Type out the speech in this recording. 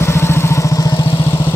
(no speech)